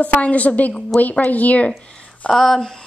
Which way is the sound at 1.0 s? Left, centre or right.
Left.